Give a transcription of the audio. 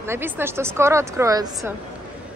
Написано, что скоро откроется.